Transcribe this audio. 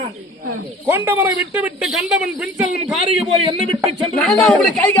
கொண்டவனை விட்டு விட்டு கண்டவன் பின் செல்லும் காரியம் போல் என்னை விட்டு சென்று நான் தான் உங்களுக்கு கை.